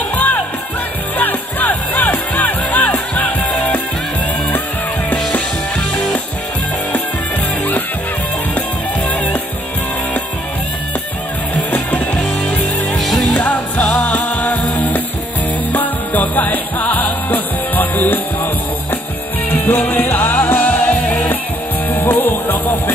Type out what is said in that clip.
ระยะทาง มันก็ไกลห่างก็สิฮอดคือเก่า ดวงหลายๆผู้น้องก็เป